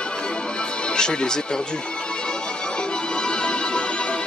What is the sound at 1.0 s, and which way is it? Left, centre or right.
Speech, centre.